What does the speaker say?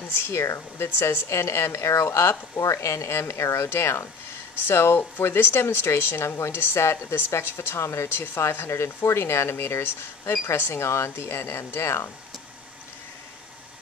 Here that says NM arrow up or NM arrow down. So for this demonstration, I'm going to set the spectrophotometer to 540 nanometers by pressing on the NM down.